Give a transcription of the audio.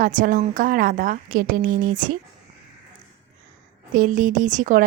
কাঁচা লঙ্কা আর আদা কেটে নিয়ে নিয়েছি। তেল দিয়ে দিয়েছি কড়াই।